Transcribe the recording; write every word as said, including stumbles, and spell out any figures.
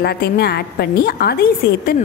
எல்லாத்தையுமே ஆட் பண்ணி அதையும் சேர்த்து.